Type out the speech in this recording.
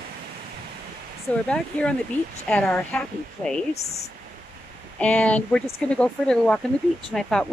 So we're back here on the beach at our happy place, and we're just going to go for a little walk on the beach. And I thought,